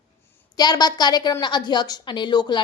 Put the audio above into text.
ત્યારબાદ કાર્યક્રમના અધ્યક્ષ અને લોકલાડીલા.